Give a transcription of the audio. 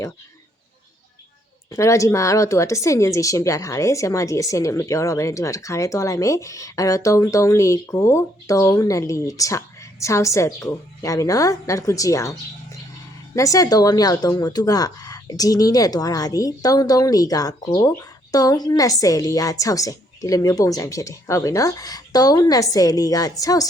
အဲ့တော့ဒီမှာကတော့သူကတစ်ဆင့်ချင်းစီရှင်းပြထားတယ်ဆရာမဒီအဆင့်နဲ့မပြောတော့ဘဲနဲ့ဒီမှာတစ်ခါတည်းသွားလိုက်မယ်အဲ့တော့3 3 4 9 3 2 4 6 69ရပြီနော်နောက်တစ်ခုကြည့်အောင်23အမြောက်3ကိုသူကဒီနည်းနဲ့သွားတာဒီ3 3 4က9 3 20လီက60ဒီလိုမျိုးပုံစံဖြစ်တယ်ဟုတ်ပြီနော်3 20လီက60။